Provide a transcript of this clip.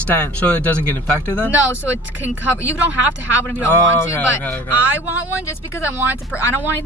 Stent, so it doesn't get infected then? No, so it can cover. You don't have to have one if you don't want to, but I want one just because I want it to, I don't want anything.